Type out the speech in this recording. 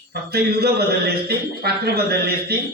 फक्त युग बदलले असतील, पात्र बदलले असतील.